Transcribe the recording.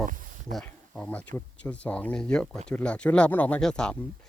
นะออกมาชุดสองนี่เยอะกว่าชุดแรก ชุดแรกมันออกมาแค่สาม